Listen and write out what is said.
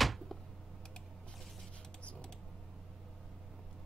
So.